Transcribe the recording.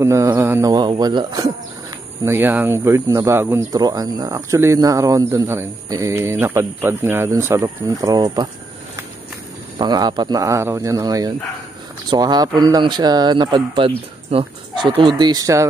Na nawawala na young bird na bagong turuan. Actually, naroon na rin. Eh, napadpad nga dun sa loob ng tropa. Pang-apat na araw niya na ngayon. So kahapon lang siya napadpad, no? So 2 days siya.